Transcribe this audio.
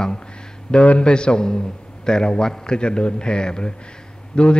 เดินไปส่งแต่ละวัดก็จะเดินแห่ไปเลย ดู